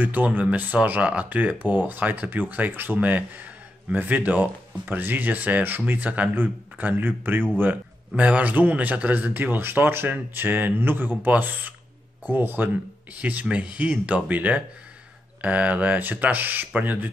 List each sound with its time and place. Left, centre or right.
0.0 s a man's voice: right
13.1 s a man's voice: right